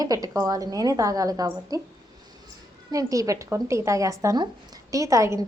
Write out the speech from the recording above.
పెట్టుకోవాలి, నేనే తాగాలి కాబట్టి నేను టీ పెట్టుకొని టీ తాగేస్తాను. టీ తాగిన.